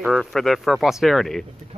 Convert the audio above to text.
For posterity.